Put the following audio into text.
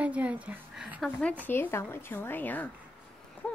좋아, 좋아. 엄마 지유 너무 좋아요.